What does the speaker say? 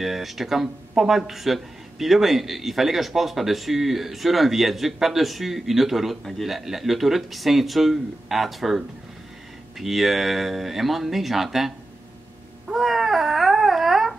J'étais comme pas mal tout seul. Puis là, ben, il fallait que je passe par-dessus, sur un viaduc, par-dessus une autoroute. L'autoroute qui ceinture Hartford. Puis, à un moment donné, j'entends.